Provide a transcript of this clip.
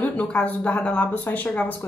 No caso da Hada Labo, eu só enxergava as coisas.